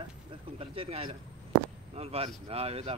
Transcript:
Nó không cắn chết ngay đâu. Nó vần. Rồi bây giờ.